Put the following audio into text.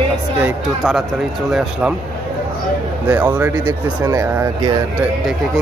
আজকে একটু তাড়াতাড়ি চলে আসলাম। অলরেডি দেখতেছেন ডেকে।